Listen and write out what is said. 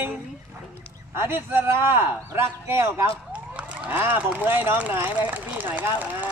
อดิศรารักแก้วครับ ผมมือให้น้องหน่อยให้พี่หน่อยครับ